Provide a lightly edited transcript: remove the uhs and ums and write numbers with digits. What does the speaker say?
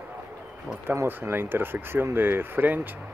Estamos en la intersección de French.